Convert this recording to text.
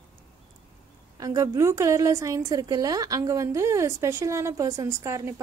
அங்கே ப்ளூ கலரில் சைன்ஸ் இருக்குல்ல, அங்கே வந்து ஸ்பெஷலான பர்சன்ஸ் கார்.